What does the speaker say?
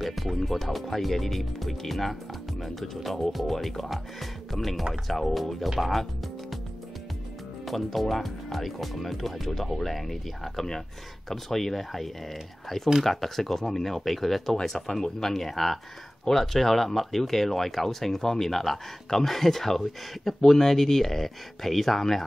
半個頭盔嘅呢啲配件啦，啊咁樣都做得好好啊呢個嚇。咁另外就有把軍刀啦，啊呢個咁樣都係做得好靚呢啲嚇，咁樣，咁所以咧係喺風格特色嗰方面咧，我俾佢咧都係10分滿分嘅嚇。好啦，最後啦，物料嘅耐久性方面啦，嗱咁咧就一般咧呢啲皮衫咧嚇。